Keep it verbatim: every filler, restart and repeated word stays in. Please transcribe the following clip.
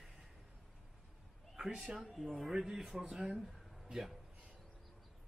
Christian, you are ready for the end? Yeah.